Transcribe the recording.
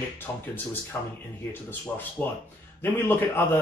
Nick Tompkins, who is coming in here to this Welsh squad. Then we look at other